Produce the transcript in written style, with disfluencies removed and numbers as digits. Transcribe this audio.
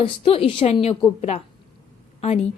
असतो ईशान्य कोपरा आणि.